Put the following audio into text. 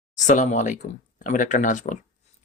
আসসালামু আলাইকুম। আমি ডাক্তার নাজমুল।